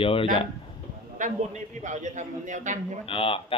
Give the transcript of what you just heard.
ดี๋ยวเราจะ ด้านบนนี่พี่บ่าวจะทำแนวตั้งใช่ไหม